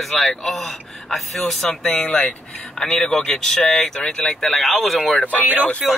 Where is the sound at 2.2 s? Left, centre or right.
Left.